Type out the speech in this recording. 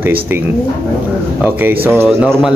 Testing. Okay, so normal.